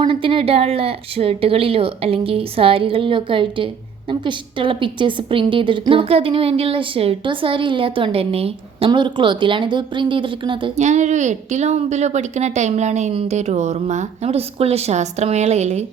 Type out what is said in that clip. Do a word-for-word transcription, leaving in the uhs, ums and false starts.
ഓണത്തിന് ഇടാനുള്ള ഷർട്ടുകളിലോ അല്ലെങ്കിൽ സാരികളിലോ ഒക്കെ ആയിട്ട് നമുക്ക് ഇഷ്ടമുള്ള പിക്ചേഴ്സ് പ്രിന്റ് ചെയ്തെടുക്കാം. നമുക്ക് അതിന് വേണ്ടിയുള്ള ഷർട്ടോ സാരി ഇല്ലാത്തതുകൊണ്ട് തന്നെ നമ്മളൊരു ക്ലോത്തിലാണ് ഇത് പ്രിന്റ് ചെയ്തെടുക്കുന്നത്. ഞാനൊരു എട്ടിലോ ഒമ്പതിലോ പഠിക്കുന്ന ടൈമിലാണ് എന്റെ ഒരു ഓർമ്മ, നമ്മുടെ സ്കൂളിലെ ശാസ്ത്രമേളയിൽ.